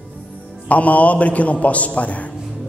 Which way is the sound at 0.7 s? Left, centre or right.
Left.